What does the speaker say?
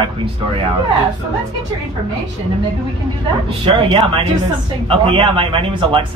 Queen Story Hour. Yeah, so let's get your information and maybe we can do that. Sure, yeah, my name is... Okay, yeah, my name is Alexa.